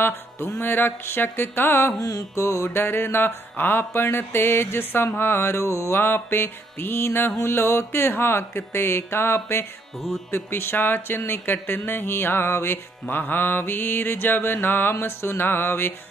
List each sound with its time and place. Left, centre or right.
0.0 s music: left
2.0 s music: left
2.4 s music: left
2.8 s music: left
5.7 s music: left
5.9 s music: left
7.4 s a sound: left
9.9 s music: centre
10.3 s music: left
13.0 s music: left